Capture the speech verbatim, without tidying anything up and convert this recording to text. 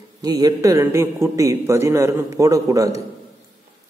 இங்கே எட்டு ரெண்டையும் கூட்டி பதினாறுன்னு போடக்கூடாது.